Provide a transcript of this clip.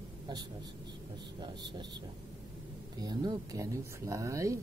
আসো আসো আসো আসো আসো। Piano, can you fly?